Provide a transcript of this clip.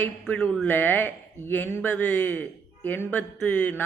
தலைப்பில் உள்ள 80.